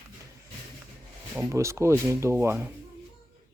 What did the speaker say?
Обов'язково візьміть до уваги.